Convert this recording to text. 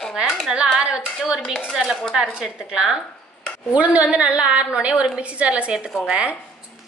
நல்லா ஆற வச்சுட்டு ஒரு மிக்ஸி ஜாரில் போட்டு அரைச்சி எடுத்துக்கலாம். உளுந்து வந்து நல்லா ஆறினோடனே ஒரு மிக்ஸி ஜாரில் சேர்த்துக்கோங்க.